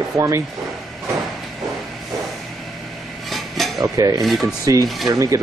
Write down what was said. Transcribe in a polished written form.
For me. Okay, and you can see here, let me get